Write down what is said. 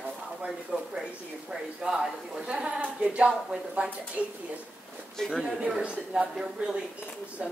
I wanted to go crazy and praise God. Of course, you don't with a bunch of atheists. But you know, they were sitting up there really eating some.